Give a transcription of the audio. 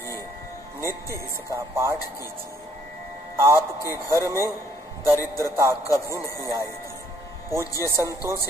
नित्य इसका पाठ कीजिए। आपके घर में दरिद्रता कभी नहीं आएगी। पूज्य संतों से।